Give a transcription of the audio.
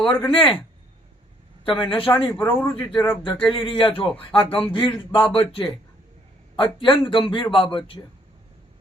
વર્ગને તમે નશાની પ્રવૃત્તિ તરફ ધકેલી રહ્યા છો. આ ગંભીર બાબત છે, અત્યંત ગંભીર બાબત છે.